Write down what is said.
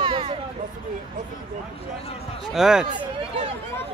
Evet.